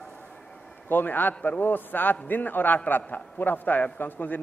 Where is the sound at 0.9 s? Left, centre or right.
Left.